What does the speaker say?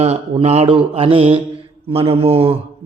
ఉన్నాడు అని మనము.